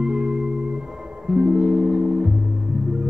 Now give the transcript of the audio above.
(no speech)